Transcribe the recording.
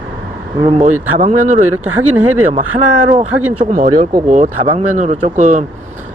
뭐 다방면으로 이렇게 하긴 해야 돼요. 뭐 하나로 하긴 조금 어려울 거고 다방면으로 조금.